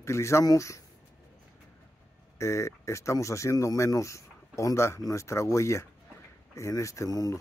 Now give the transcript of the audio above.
Utilizamos, estamos haciendo menos honda nuestra huella en este mundo.